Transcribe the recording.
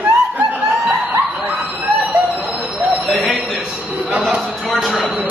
They hate this. I love to torture them.